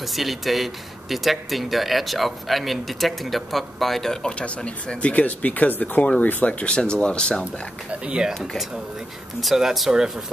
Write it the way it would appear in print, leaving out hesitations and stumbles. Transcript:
Facilitate detecting the edge of, I mean, detecting the puck by the ultrasonic sensor. Because the corner reflector sends a lot of sound back. Yeah, okay. Totally. And so that sort of